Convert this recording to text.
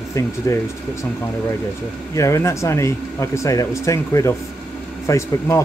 The thing to do is to put some kind of radiator, you know, and that's only, like I say, that was 10 quid off Facebook.